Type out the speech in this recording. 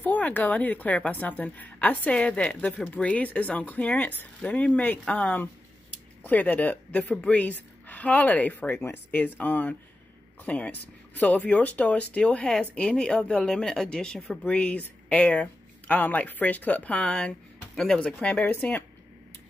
Before I go, I need to clarify something. I said that the Febreze is on clearance. Let me clear that up. The Febreze holiday fragrance is on clearance. So if your store still has any of the limited edition Febreze Air, like fresh cut pine, and there was a cranberry scent,